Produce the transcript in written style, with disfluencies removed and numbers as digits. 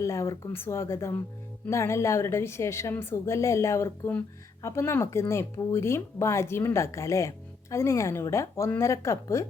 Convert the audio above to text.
എല്ലാവർക്കും സ്വാഗതം. എന്താണ് എല്ലാവരുടെ വിശേഷം? സുഖമല്ലേ എല്ലാവർക്കും? അപ്പം നമുക്കിന്നേ പൂരിയും ബാജിയും ഉണ്ടാക്കാം അല്ലേ? അതിന് ഞാനിവിടെ 1.5 കപ്പ്